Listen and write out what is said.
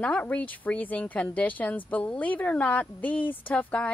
Not reach freezing conditions. Believe it or not, these tough guys